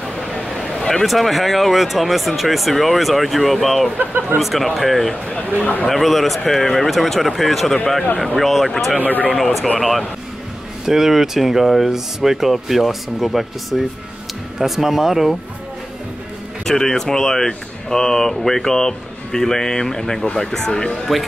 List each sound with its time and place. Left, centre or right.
0.3 s a sound: centre
1.0 s speech: centre
4.0 s speech: right
4.4 s speech: centre
9.0 s speech: left
9.3 s speech: centre
16.6 s speech: centre